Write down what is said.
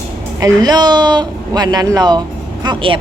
ฮัลโหล วันนั้นเฮาแอบ